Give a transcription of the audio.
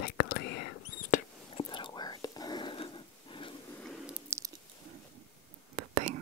Pickliest. Is that a word? The thing.